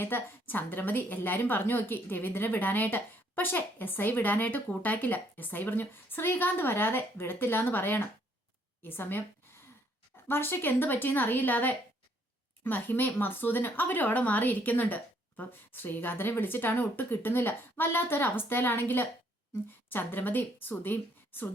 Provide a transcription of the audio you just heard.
സമയത്ത് ചന്ദ്രമതി എല്ലാരും പറഞ്ഞു നോക്കി രവീന്ദ്രനെ വിടാനായിട്ട്. പക്ഷെ SI വിടാനായിട്ട് കൂട്ടാക്കില്ല. SI പറഞ്ഞു ശ്രീകാന്ത് വരാതെ വിടത്തില്ല എന്ന് പറയണം. ഈ സമയം വർഷയ്ക്ക് എന്ത് പറ്റിയെന്ന് അറിയില്ലാതെ മഹിമയും മധുസൂദനും അവരോടെ മാറിയിരിക്കുന്നുണ്ട്. അപ്പം ശ്രീകാന്തിനെ വിളിച്ചിട്ടാണ് ഒട്ടും കിട്ടുന്നില്ല. വല്ലാത്തൊരവസ്ഥയിലാണെങ്കിൽ ചന്ദ്രമതി സുധിയും.